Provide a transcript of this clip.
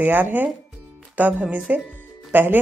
तैयार है। तब हम इसे पहले।